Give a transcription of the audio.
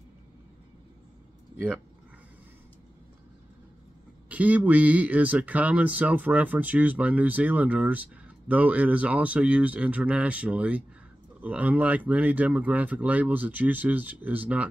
Yep. Kiwi is a common self-reference used by New Zealanders, though it is also used internationally. Unlike many demographic labels, its usage is not